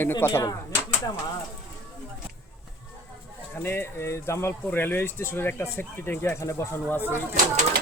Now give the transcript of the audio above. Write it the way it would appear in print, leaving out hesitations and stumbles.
কথা বলবো। এখানে জামালপুর রেলওয়ে স্টেশনের একটা সেফটি ট্যাঙ্কি এখানে বসানো আছে।